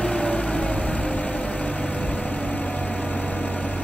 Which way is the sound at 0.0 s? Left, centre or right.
Left.